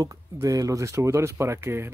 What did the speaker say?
De los distribuidores para que